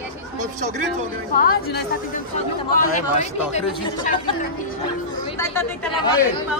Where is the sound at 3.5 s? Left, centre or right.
Centre.